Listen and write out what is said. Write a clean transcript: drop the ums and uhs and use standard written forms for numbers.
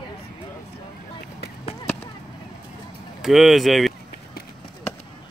Good, Xavier.